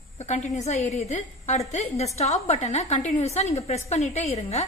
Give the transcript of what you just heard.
இப்போ கண்டினியூஸா எரியுது. அடுத்து இந்த ஸ்டாப் பட்டனை கண்டினியூஸா நீங்க பிரஸ் பண்ணிட்டே இருங்க.